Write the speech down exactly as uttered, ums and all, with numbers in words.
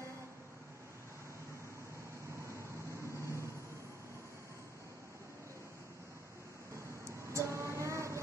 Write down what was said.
Zona.